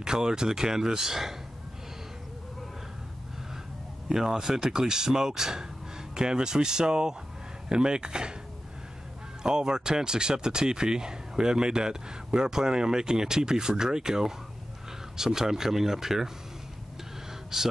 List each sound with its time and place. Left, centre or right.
0.0 s speech: right
4.1 s speech: centre
9.4 s speech: right
17.5 s speech: centre